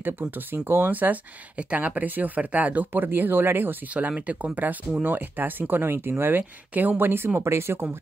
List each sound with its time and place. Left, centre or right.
0.5 s speech: right
3.9 s speech: right
7.3 s speech: right